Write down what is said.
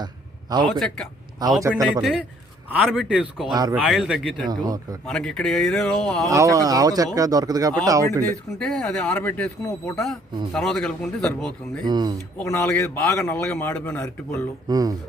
ఆవు చెక్క, ఆవు పిండి అయితే ఆరబెట్టి వేసుకోవాలి, ఆయిల్ తగ్గేటట్టు. మనకి ఇక్కడ ఏరియాలో ఆవు చెక్క దొరకదు కాబట్టి ఆవు పిండి తీసుకుంటే అది ఆరబెట్టేసుకుని ఒక పూట తర్వాత కలుపుకుంటే సరిపోతుంది. ఒక 4-5 బాగా నల్లగా మాడిపోయిన అరటిపళ్ళు.